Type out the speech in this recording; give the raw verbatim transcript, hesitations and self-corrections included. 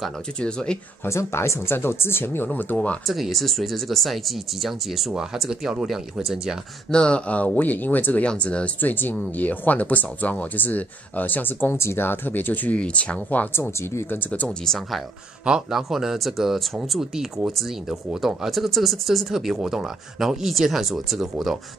感哦，就觉得说，哎，好像打一场战斗之前没有那么多嘛。这个也是随着这个赛季即将结束啊，它这个掉落量也会增加。那呃，我也因为这个样子呢，最近也换了不少装哦，就是呃，像是攻击的啊，特别就去强化重击率跟这个重击伤害哦。好，然后呢，这个重铸帝国之影的活动啊，这个这个是这是特别活动啦。然后异界探索这个活动。